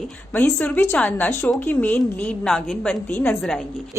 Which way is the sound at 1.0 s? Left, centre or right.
Centre.